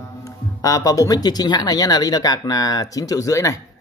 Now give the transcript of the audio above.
Và bộ mic chính hãng này nhé là Rinacard là 9,5 triệu này.